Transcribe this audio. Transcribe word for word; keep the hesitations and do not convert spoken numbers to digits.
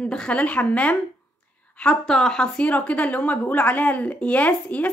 مدخلاه الحمام، حاطه حصيره كده اللي هما بيقولوا عليها القياس، قياس.